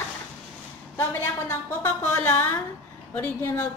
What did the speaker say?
Bumili ako ng Coca-Cola original.